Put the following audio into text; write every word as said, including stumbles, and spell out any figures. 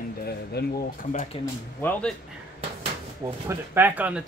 And uh, then we'll come back in and weld it. We'll put it back on the